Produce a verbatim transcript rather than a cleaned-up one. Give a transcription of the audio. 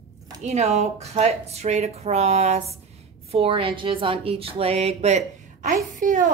You know, cut straight across, four inches on each leg, but I feel